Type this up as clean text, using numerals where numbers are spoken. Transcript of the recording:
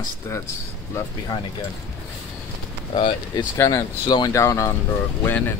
That's left behind again. It's kind of slowing down on the wind and